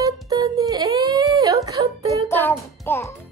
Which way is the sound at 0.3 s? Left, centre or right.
Centre.